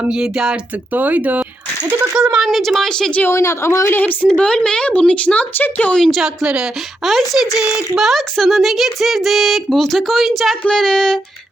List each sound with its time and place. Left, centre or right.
0.1 s speech: centre
0.9 s speech: right
2.1 s speech: centre
2.5 s speech: centre
3.2 s a woman's voice: left
4.4 s a woman's voice: centre
6.1 s speech: centre
10.8 s a sound: centre